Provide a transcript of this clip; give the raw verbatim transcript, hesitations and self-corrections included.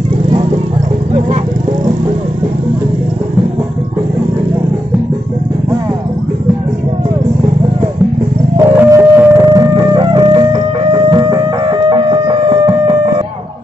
(no speech)